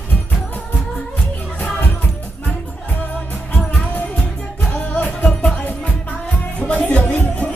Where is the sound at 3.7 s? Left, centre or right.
Left.